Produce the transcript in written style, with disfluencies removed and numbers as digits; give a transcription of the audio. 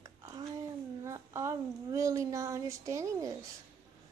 I'm really not understanding this.